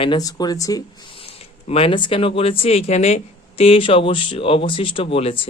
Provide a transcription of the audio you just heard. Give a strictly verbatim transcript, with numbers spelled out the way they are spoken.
Minus করেছি। Minus কেন করেছি? এখানে তেইশ অবশিষ্ট বলেছে।